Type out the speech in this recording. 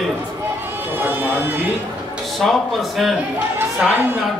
तो हनुमान जी 100% साईनाथ।